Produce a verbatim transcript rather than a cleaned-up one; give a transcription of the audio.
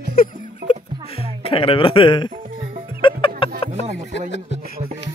Khangrai bro de.